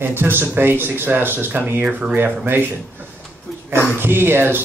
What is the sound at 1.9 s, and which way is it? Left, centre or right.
Speech, right.